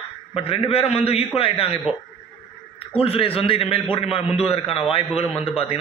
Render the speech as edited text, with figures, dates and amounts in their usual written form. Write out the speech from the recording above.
But ரெண்டு பேரும் வந்து ஈக்குவல் ஆகிட்டாங்க. இப்போது கூல் சுரேஷ் வந்து இனிமேல் பூர்ணிமா முந்துவதற்கான வாய்ப்புகளும் வந்து பார்த்தீங்கன்னா.